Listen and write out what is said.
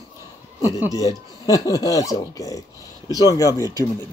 And it did. That's okay. It's only going to be a 2-minute.